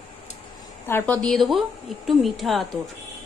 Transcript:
তারপর দিয়ে দেবো একটু মিঠা আতর।